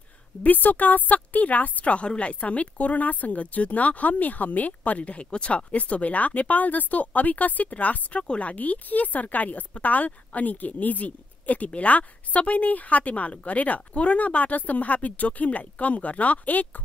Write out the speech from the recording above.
विश्वका शक्ति राष्ट्रहरूलाई समेत कोरोनासँग जुझ्न हम्मे हम्मे परिरहेको छ। यस्तो बेला नेपाल जस्तो अविकसित राष्ट्रको लागि के सरकारी अस्पताल अनि के निजी, यति बेला सबै नै हातेमालो गरेर कोरोनाबाट सम्भावित जोखिमलाई कम गर्न एक।